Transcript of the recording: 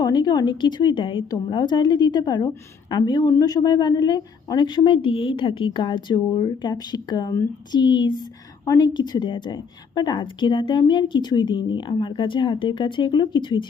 অনেকে অনেক কিছুই দেয়, তোমরাও চাইলে দিতে পারো। আমিও অন্য সময় বানালে অনেক সময় দিয়েই থাকি, গাজর, ক্যাপসিকাম, চিজ, অনেক কিছু দেওয়া যায়। বাট আজকে রাতে আমি আর কিছুই দিইনি, আমার কাছে হাতের কাছে এগুলো কিছুই।